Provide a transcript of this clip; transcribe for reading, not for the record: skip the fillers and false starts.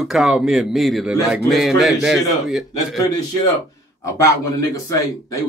Called me immediately, like, man, let's clear this shit up. About when a nigga say they